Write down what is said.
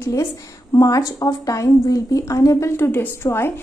March of time will be unable to destroy.